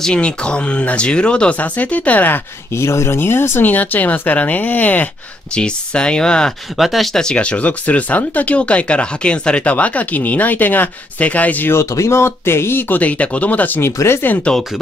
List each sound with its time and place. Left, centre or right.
0.0 s speech: centre; by 2.4 s left
2.7 s speech: left
3.2 s speech: left
3.6 s speech: left
5.5 s speech: centre
6.8 s speech: centre
7.2 s speech: centre
11.7 s speech: left
13.0 s speech: left
13.9 s speech: left
14.5 s speech: left